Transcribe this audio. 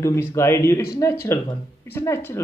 To misguide you. It's a natural one. It's a natural.